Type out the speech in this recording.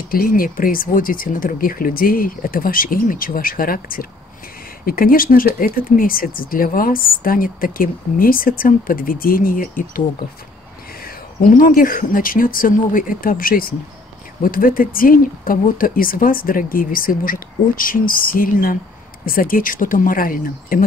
Впечатление производите на других людей, это ваш имидж, ваш характер. И, конечно же, этот месяц для вас станет таким месяцем подведения итогов. У многих начнется новый этап жизни. Вот в этот день кого-то из вас, дорогие весы, может очень сильно задеть что-то морально,